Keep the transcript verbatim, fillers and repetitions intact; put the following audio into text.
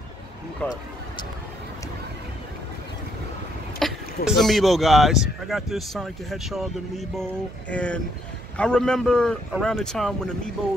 Okay. This is Amiibo, guys. I got this Sonic the Hedgehog Amiibo, and I remember around the time when Amiibo